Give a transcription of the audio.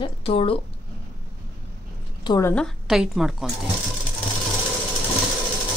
ತೋಳನ್ನು tight ಮಾಡ್ಕೊತೀನಿ.